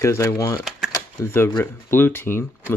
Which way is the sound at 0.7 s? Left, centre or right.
Centre.